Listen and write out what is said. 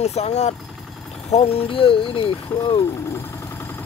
Sangat hong dia ini. Wow.